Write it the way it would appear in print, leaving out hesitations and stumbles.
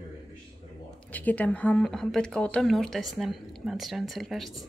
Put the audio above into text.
Չգիտեմ, համ պետք է ուտեմ, նոր տեսնեմ։ Մի հատ սրանց էլ վերցնեմ։